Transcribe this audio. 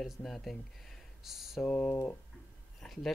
Is nothing. So.